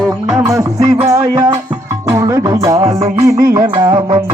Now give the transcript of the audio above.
ஓம் நம சிவாயா, உலகையாளும் இனிய நாமம்.